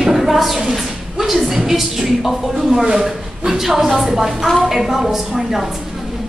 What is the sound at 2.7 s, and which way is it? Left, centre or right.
A woman's voice, centre.